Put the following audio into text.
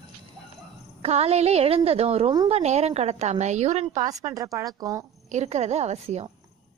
காலையில் எழுந்ததும் ரொம்ப நேரம் கடத்தாமல் யூரின் பாஸ் பண்ணுற பழக்கம் இருக்கிறது அவசியம்.